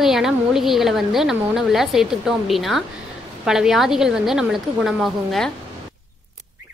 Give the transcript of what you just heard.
வகையான மூலிகைகளை வந்து நம்ம உணவில் சேர்த்துக்கிட்டோம் அப்படின்னா பல வியாதிகள் வந்து நம்மளுக்கு குணமாகுங்க.